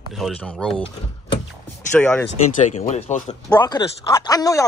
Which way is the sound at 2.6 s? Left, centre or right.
Left.